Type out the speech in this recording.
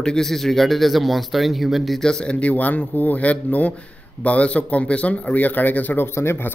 Portuguese is regarded as a monster in human disguise and the one who had no bowels of compassion. আৰু ইয়াৰ correct এনচাৰটো option A.